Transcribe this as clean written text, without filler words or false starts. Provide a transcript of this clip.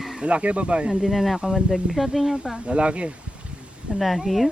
Lalaki o babae? Nandin na na kamandag. Sabi niya pa. Lalaki. Lalaki.